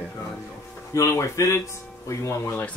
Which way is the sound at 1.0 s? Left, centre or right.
Left.